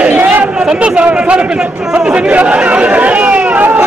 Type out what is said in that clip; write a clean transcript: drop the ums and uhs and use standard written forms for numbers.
Santosh sir.